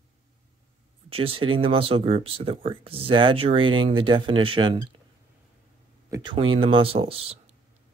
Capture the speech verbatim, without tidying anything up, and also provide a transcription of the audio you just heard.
We're just hitting the muscle group so that we're exaggerating the definition between the muscles.